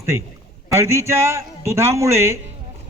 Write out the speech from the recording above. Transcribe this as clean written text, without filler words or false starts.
हळदीच्या दुधामुळे.